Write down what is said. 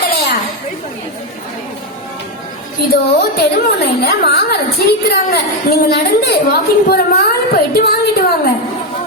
இல்லையா? இதோ தெருமுனையில மாவரைச்சி விக்கிறாங்க. நீங்க நடந்து வாக்கிங் போற மாதிரி போயிட்டு வாங்கிட்டு வாங்க.